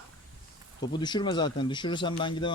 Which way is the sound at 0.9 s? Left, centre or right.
Centre.